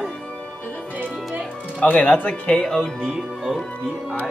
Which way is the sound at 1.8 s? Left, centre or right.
Left.